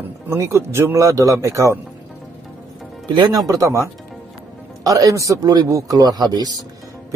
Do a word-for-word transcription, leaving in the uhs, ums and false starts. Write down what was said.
Mengikut jumlah dalam akaun. Pilihan yang pertama, R M sepuluh ribu keluar habis.